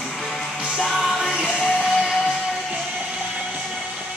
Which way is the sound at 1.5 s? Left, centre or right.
Centre.